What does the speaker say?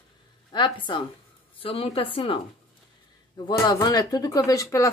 Ah, pessoal, sou muito assim não. Eu vou lavando, é tudo que eu vejo pela